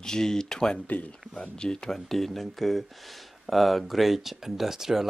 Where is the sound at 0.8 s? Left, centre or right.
Left.